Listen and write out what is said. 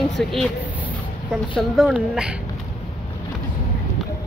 To eat from saloon.